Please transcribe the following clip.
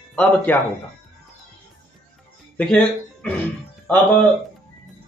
अब क्या होगा? देखिए, अब।